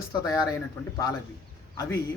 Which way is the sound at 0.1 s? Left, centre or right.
Centre.